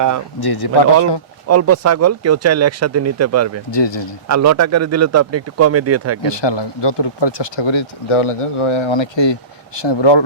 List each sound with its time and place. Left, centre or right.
0.3 s speech: left
1.5 s speech: right
3.7 s speech: left
4.3 s speech: right
6.2 s speech: left